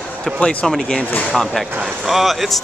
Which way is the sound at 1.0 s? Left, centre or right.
Left.